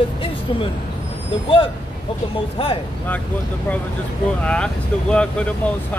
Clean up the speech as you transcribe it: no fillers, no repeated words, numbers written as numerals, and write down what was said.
Instrument, the work of the Most High. Like what the brother just brought out, it's the work of the Most High.